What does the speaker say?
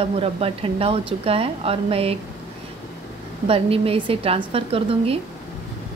मुरब्बा ठंडा हो चुका है और मैं एक बर्नी में इसे ट्रांसफ़र कर दूँगी।